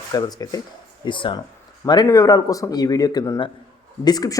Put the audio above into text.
సబ్స్క్రైబర్స్కి అయితే ఇస్తాను. మరిన్ని వివరాల కోసం ఈ వీడియో కింద ఉన్న డిస్క్రిప్షన్.